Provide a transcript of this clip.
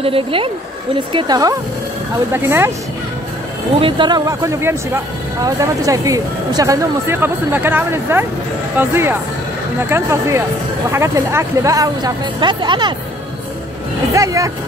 للرجلين وال skate اهو أو الباتيناج، وبيتدربوا بقى، كله بيمشي بقى اهو زي ما أنتم شايفين، ومشغلين لهم موسيقى. بصوا المكان عامل إزاي، فظيع المكان فظيع، وحاجات للأكل بقى ومش عارفه إيه. بس انس ازيك؟